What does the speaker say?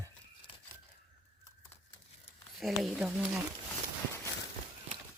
ใส่อะไรอีกดอกหนึงอ่ะ